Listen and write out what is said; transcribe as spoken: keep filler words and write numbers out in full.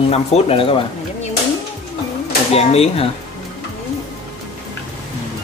năm phút rồi đó các bạn. Giống như miếng, một dạng miếng hả?